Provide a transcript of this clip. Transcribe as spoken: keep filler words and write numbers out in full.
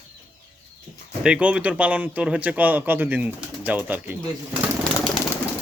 তো এই কবুতর পালন তোর হচ্ছে ক- কতদিন যাবত আর কি? বেশি দিন।